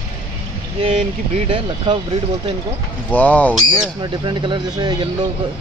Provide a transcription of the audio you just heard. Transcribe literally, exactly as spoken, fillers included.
ये इनकी ब्रीड है, लखा ब्रीड बोलते हैं इनको। वाह, ये इसमें डिफरेंट कलर जैसे येलो।